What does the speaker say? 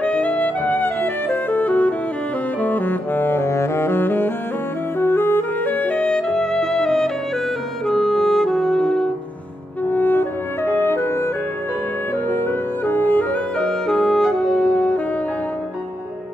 (no speech)